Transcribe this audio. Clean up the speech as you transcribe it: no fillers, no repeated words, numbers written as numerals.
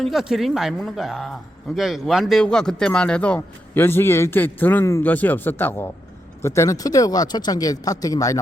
그러니까 기름이 많이 먹는 거야. 그러니까 완대우가 그때만 해도 연식이 이렇게 드는 것이 없었다고. 그때는 투대우가 초창기에 파텍이 많이.